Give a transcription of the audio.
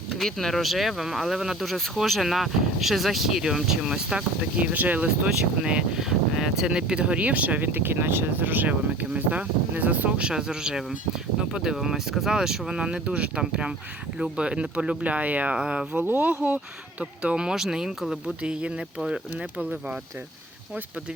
Квітне рожевим, але вона дуже схожа на шизахіріум чимось. Так, такий вже листочок в неї. Це не підгорівши, а він такий, наче з рожевим якимось, да? Не засохший, а з рожевим. Ну, подивимось. Сказали, що вона не дуже там прям не полюбляє вологу, тобто можна інколи буде її не поливати. Ось подивіться.